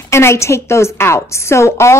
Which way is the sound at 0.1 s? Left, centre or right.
Left.